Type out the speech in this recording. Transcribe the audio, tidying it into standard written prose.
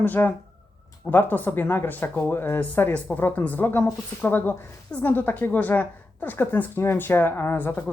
Że warto sobie nagrać taką serię z powrotem z vloga motocyklowego, ze względu takiego, że troszkę tęskniłem się za taką.